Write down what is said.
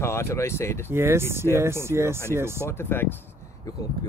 Thought that I said. Yes, yes, yes, And if you quote the facts, you